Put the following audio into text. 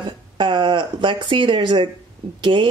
Lexi, there's a gay